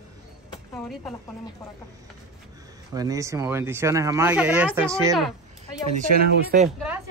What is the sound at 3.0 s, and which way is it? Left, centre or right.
Speech, centre.